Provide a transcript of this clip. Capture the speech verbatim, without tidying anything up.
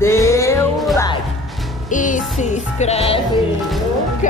Dê o like e se inscreve no canal.